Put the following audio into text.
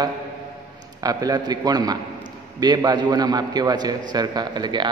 આપેલા ત્રિકોણમાં બે બાજુઓના માપ કેવા છે? સરખા. એટલે કે આ.